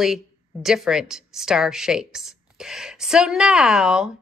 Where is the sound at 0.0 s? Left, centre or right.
Centre.